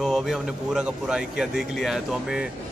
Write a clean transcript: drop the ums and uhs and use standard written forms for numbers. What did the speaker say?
तो अभी हमने पूरा का पूरा आइकिया देख लिया है, तो हमें।